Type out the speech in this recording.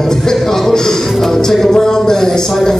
Take a brown bag.